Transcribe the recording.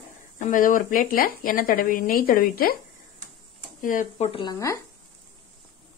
நம்ம இதை ஒரு பிளேட்ல எண்ணெய் தடவி நெய் தடவிட்டு இதை போட்டுடலாங்க.